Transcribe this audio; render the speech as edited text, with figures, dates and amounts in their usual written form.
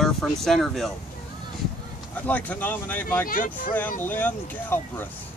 From Centerville. I'd like to nominate my good friend Lynn Galbraith.